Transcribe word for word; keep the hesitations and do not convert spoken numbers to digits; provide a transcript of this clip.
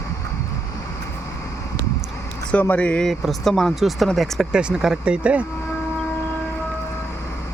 So మరి ప్రస్తుతం మనం చూస్తున్నది ఎక్స్పెక్టేషన్ కరెక్ట్ అయితే.